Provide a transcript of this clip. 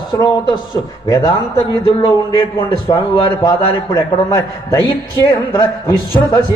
స్రోతస్సు వేదాంత వీధుల్లో ఉండేటువంటి స్వామివారి పాదాలు ఇప్పుడు ఎక్కడున్నాయి? దైత్యేంద్ర విశ్రుత.